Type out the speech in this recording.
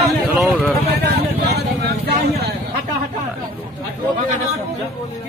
चलो उधर।